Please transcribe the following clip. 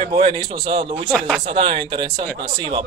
Boje nismo sad odlučili, za sada nam je interesantna siva.